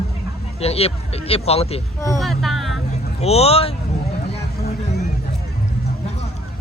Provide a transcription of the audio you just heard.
ยังเอฟของติ ตุ๊กตา โอ้ย